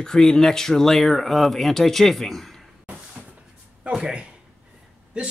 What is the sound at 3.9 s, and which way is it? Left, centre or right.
Speech, centre.